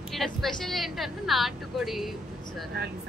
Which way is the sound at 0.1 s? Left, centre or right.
Centre.